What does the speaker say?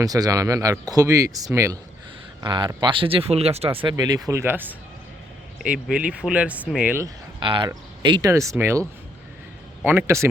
জানাবেন। আর খুবই স্মেল। আর পাশে যে ফুল গাছটা আছে, বেলি ফুল গাছ, এই বেলি ফুলের স্মেল আর এইটার স্মেল অনেকটা।